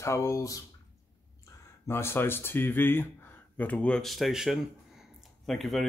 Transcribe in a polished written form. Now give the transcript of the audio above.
Towels, nice sized TV, got a workstation. Thank you very